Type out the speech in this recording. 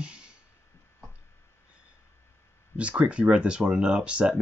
Just quickly read this one and it upset me.